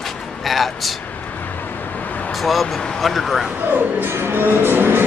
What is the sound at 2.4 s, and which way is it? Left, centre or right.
Speech, centre.